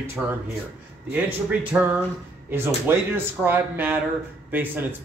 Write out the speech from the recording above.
Term here. The entropy term is a way to describe matter based on its